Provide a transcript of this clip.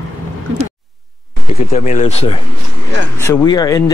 You could tell me a little, sir. Yeah. So we are in